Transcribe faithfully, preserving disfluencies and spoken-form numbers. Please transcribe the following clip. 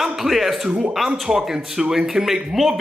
I'm clear as to who I'm talking to and can make more